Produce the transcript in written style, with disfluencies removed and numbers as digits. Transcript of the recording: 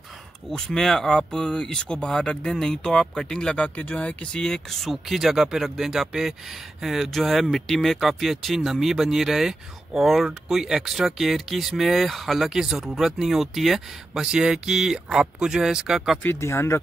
उसमें आप इसको बाहर रख दें, नहीं तो आप कटिंग लगा के जो है किसी एक सूखी जगह पे रख दें जहाँ पे जो है मिट्टी में काफ़ी अच्छी नमी बनी रहे और कोई एक्स्ट्रा केयर की इसमें हालांकि ज़रूरत नहीं होती है। बस ये है कि आपको जो है इसका काफ़ी ध्यान रखना।